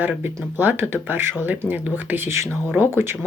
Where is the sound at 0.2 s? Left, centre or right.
Right.